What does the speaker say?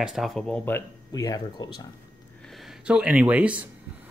Cast offable, but we have her clothes on. So anyways,